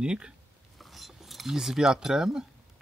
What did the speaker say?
I z wiatrem.